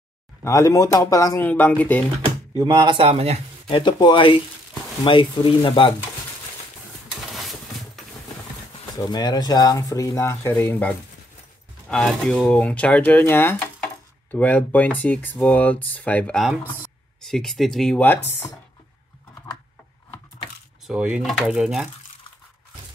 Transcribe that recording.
Nakalimutan ko palang banggitin yung mga kasama niya. Ito po ay may free na bag. So meron siyang free na carrying bag. At yung charger niya, 12.6 volts, 5 amps, 63 watts. So yun yung charger niya.